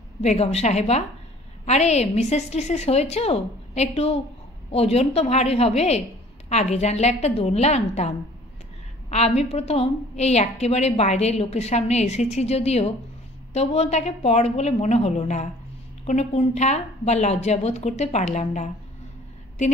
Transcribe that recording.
বেগম সাহেবা, আরে মিসেস টিসেস হয়েছ? একটু ওজন তো ভারী হবে, আগে জানলে একটা দোলনা আনতাম। আমি প্রথম এই একেবারে বাইরের লোকের সামনে এসেছি যদিও, তবুও তাকে পর বলে মনে হলো না, কোনো কুণ্ঠা বা লজ্জাবোধ করতে পারলাম না। তিনি।